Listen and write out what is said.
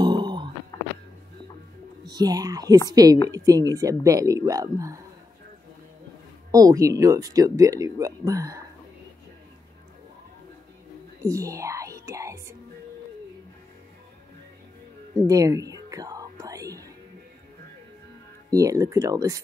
Oh, yeah, his favorite thing is a belly rub. Oh, he loves the belly rub. Yeah, he does. There you go, buddy. Yeah, look at all this.